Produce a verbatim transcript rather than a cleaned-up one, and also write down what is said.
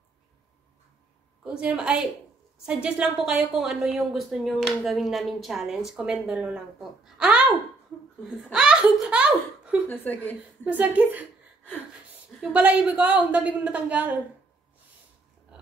Kung sino, ay, suggest lang po kayo kung ano yung gusto nyong gawin namin challenge. Comment below lang po. Ow! Ow! Ow! Masakit. Masakit. Yung balahibo ko, ang dami kong natanggal.